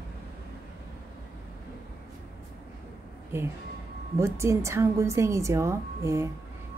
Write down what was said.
예, 멋진 창군생이죠. 예.